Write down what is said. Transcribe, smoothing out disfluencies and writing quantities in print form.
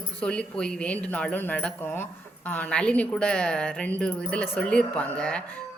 சொல்லி போய் வேண்டுனாலும் நடக்கும். நளினி கூட 2 இதில் சொல்லியிருப்பாங்க.